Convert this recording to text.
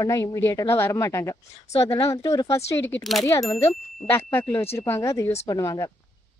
இமீடியட்டெல்லாம் வரமாட்டாங்க. ஸோ அதெல்லாம் வந்துட்டு ஒரு first aid kit மாதிரி அது வந்து பேக் பேக்கில் வச்சுருப்பாங்க, அதை யூஸ் பண்ணுவாங்க.